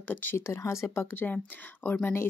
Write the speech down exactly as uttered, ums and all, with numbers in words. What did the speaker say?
अच्छी तरह से पक जाएं। और मैंने।